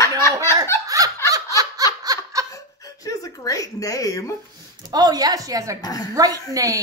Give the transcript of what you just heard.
know her. She has a great name. Oh, yeah, she has a great name.